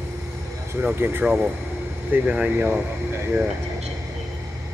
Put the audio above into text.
So we don't get in trouble. Stay behind yellow. Okay. Yeah.